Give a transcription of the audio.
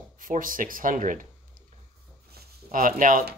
for 600. Now,